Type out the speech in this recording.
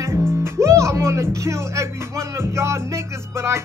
Woo, I wanna kill every one of y'all niggas, but I